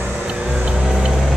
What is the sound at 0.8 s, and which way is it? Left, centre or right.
Vehicle, centre.